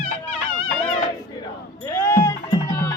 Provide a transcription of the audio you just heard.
Jai Sriram.